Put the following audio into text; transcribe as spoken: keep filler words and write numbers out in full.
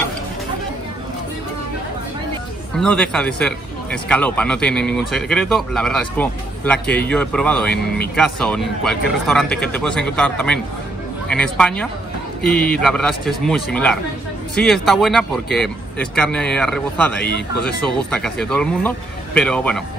No deja de ser escalopa, no tiene ningún secreto. La verdad es como la que yo he probado en mi casa o en cualquier restaurante que te puedes encontrar también en España, y la verdad es que es muy similar. Sí está buena porque es carne arrebozada y pues eso gusta casi a todo el mundo, pero bueno,